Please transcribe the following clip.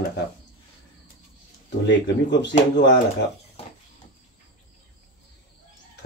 นะครับ ตัวเลขก็มีความเสี่ยงคือว่าล่ะครับ